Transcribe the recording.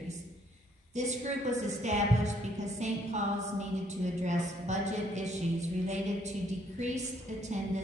This group was established because St. Paul's needed to address budget issues related to decreased attendance.